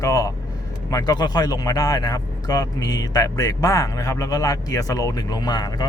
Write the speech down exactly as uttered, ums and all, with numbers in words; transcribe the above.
ก็ มันก็ค่อยๆลงมาได้นะครับ ก็มีแตะเบรกบ้างนะครับ แล้วก็ลากเกียร์ slow หนึ่งลงมาแล้วก็